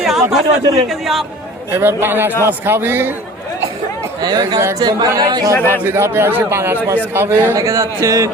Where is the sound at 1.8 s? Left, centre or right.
Right.